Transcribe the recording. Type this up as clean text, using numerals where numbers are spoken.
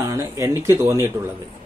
ആണ് എനിക്ക് തോന്നിയിട്ടുള്ളത്.